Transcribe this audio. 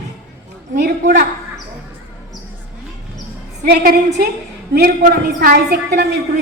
మీరు కూడా స్వీకరించి మీరు కూడా మీ సాయశక్తుల మీరు కృషి.